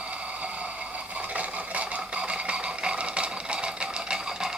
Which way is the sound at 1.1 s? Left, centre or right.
Right.